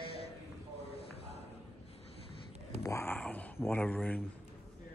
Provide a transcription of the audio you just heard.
Wow, what a room.